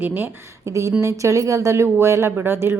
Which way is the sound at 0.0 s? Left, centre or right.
Right.